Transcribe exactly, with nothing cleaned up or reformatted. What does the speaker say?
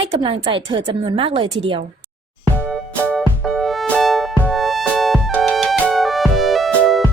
กำลังใจเธอจำนวนมากเลยทีเดียว